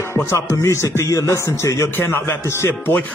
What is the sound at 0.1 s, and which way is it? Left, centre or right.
A man's voice, left.